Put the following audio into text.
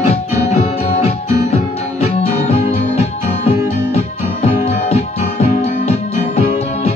(no speech)